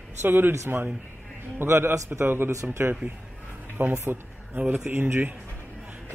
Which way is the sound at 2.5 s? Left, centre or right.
Right.